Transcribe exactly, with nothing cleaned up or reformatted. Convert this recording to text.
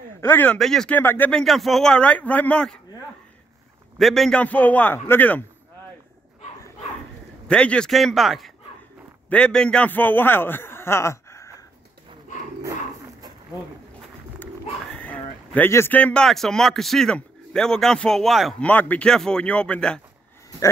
Look at them. They just came back. They've been gone for a while, right? Right, Mark? Yeah. They've been gone for a while. Look at them. Nice. They just came back. They've been gone for a while. All right. They just came back so Mark could see them. They were gone for a while. Mark, be careful when you open that.